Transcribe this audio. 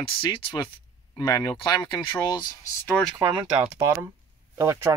Seats with manual climate controls, storage compartment down at the bottom, electronic.